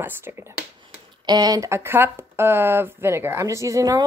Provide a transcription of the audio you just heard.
Mustard. And a cup of vinegar. I'm just using normal.